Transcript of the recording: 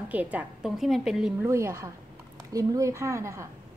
งเกตจากตรงที่มันเป็นริมลุ่ยอะค่ะ ริมลุ่ยผ้านะคะ